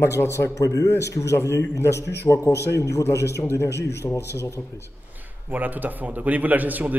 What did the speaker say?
Max25.be, est-ce que vous aviez une astuce ou un conseil au niveau de la gestion d'énergie justement de ces entreprises? Voilà, tout à fait. Donc au niveau de la gestion